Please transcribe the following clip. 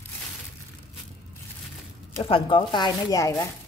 Cái phần cổ tay nó dài ra.